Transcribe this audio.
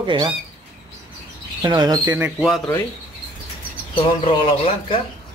Queja. Bueno, eso tiene 4 ahí. Estos son rojas blancas.